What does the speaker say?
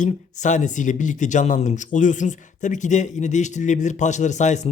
Film sahnesiyle birlikte canlandırmış oluyorsunuz. Tabii ki de yine değiştirilebilir parçaları sayesinde.